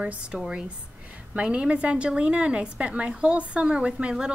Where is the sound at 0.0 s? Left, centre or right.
Right.